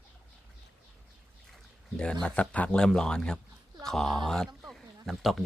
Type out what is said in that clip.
เดินมาสักพักเริ่มร้อนครับ ขอ น้ำตก